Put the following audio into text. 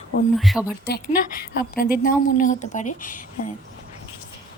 অন্য সবার তো এক না, আপনাদের নাও মনে হতে পারে। হ্যাঁ।